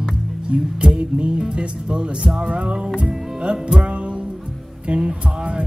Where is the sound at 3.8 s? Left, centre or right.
Right.